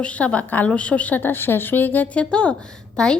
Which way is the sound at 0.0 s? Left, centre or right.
Centre.